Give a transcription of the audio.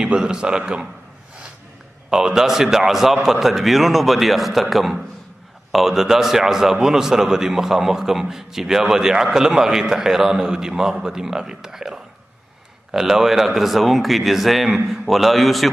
به در سره کم، او داسې د عذاب په تدبیرونو به دې اخته کم، او د داسې عذابونو سره به دې مخامخ کم چې بیا به دې عقل هم هغې ته حیران او دماغ به دې هم هغې ته حیران. الله وایي راګرځوونکی دې زه یم، ولا یوثق.